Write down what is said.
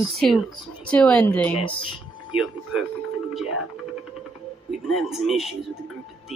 Two endings. You'll be perfect for the job. We've been having some issues with a group of